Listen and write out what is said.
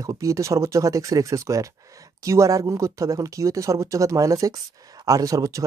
দেখো, পি এতে সর্বোচ্চ ঘাত এক্সের x square, Q আর আর গুণ করতে হবে। এখন কিউ এতে সর্বোচ্চ ঘাত মাইনাস এক্স, আর এর সর্বোচ্চ ঘাত।